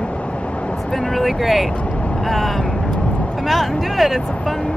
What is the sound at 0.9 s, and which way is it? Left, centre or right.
Speech, centre.